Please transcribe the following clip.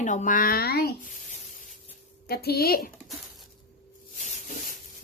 หน่อไม้ กะทิ